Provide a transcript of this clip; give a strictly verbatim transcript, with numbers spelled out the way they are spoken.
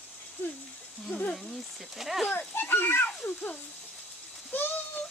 And then you sip it up.